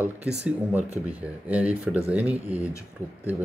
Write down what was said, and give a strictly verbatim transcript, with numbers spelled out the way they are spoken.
किसी उम्र के भी है, if it is any age group, they will.